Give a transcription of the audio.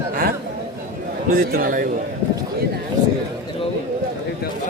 నువ్వు తీస్తున్నా లైవ్.